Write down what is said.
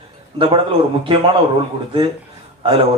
இந்த படத்தில் ஒரு முக்கியமான ஒரு ரோல் கொடுத்து அதில் ஒரு